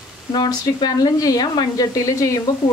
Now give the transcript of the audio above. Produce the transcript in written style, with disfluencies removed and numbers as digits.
Non stick പാനിലും ചെയ്യാം, മൺചട്ടിയിൽ ചെയ്യുമ്പോൾ.